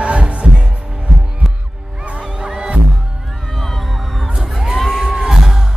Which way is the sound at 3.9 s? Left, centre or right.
Centre.